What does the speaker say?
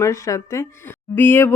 সাথে। বিয়ে।